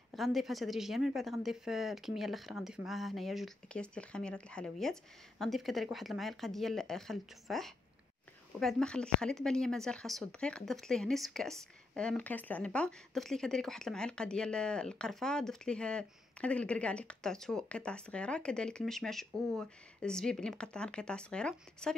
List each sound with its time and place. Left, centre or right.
0.1 s speech: centre